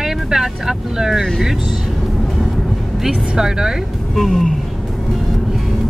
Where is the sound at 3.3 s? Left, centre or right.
Centre.